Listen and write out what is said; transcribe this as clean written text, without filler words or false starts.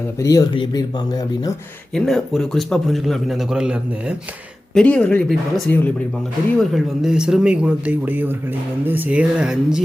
பெரியவர்கள் எப்படி இருப்பாங்க அப்படின்னா என்ன ஒரு கிறிஸ்பாக புரிஞ்சுக்கலாம் அப்படின்னா அந்த குறள்ல இருந்து பெரியவர்கள் எப்படி இருப்பாங்க, சிறியவர்கள் எப்படி இருப்பாங்க. பெரியவர்கள் வந்து சிறுமை குணத்தை உடையவர்களை வந்து சேர அஞ்சி.